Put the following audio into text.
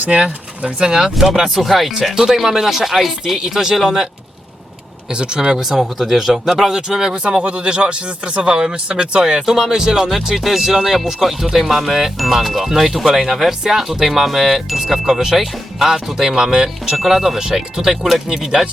Nie, do widzenia. Dobra, słuchajcie. Tutaj mamy nasze iced tea i to zielone. Jezu, czułem, jakby samochód odjeżdżał. Naprawdę czułem, jakby samochód odjeżdżał, aż się zestresowałem. Myślę sobie, co jest. Tu mamy zielone, czyli to jest zielone jabłuszko i tutaj mamy mango. No i tu kolejna wersja. Tutaj mamy truskawkowy shake, a tutaj mamy czekoladowy shake. Tutaj kulek nie widać.